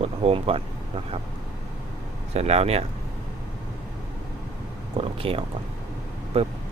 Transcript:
กด Home ก่อนนะครับ เสร็จแล้วเนี่ย กดโอเคออกก่อน ปึ๊บ